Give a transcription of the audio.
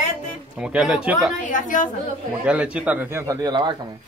Como que es lechita. Y gaseosa. Como que es lechita recién salida de la vaca, man.